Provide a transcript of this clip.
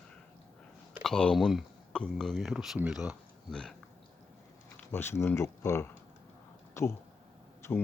가음은 건강에 해롭습니다. 네. 맛있는 족발 또.